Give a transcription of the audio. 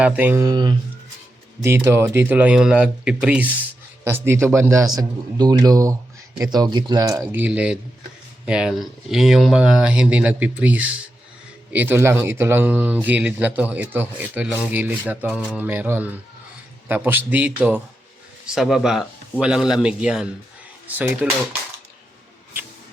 Ating dito lang yung nagpi-freeze. Tapos dito banda sa dulo, ito gitna, gilid. Yan, yun yung mga hindi nagpi-freeze. Ito lang gilid na to. Ito lang gilid na to ang meron. Tapos dito sa baba, walang lamig yan. So ito lang.